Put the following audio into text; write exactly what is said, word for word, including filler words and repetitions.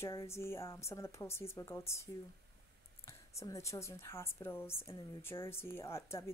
Jersey. Um, some of the proceeds will go to some of the children's hospitals in the New Jersey. Uh, w.